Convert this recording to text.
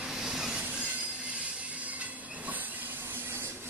(no speech)